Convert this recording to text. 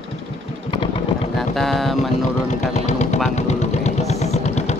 Ternyata menurunkan penumpang dulu guys.